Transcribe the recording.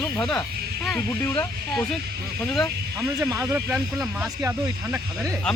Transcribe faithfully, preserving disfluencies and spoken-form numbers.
ভাই না, তুই গুড্ডি উড়া, কৌশিক, সঞ্জয়। আমরা যে মাছ ধরার প্ল্যান করলাম, মাছ কি আদৌ এই ঠান্ডা খাবে রে?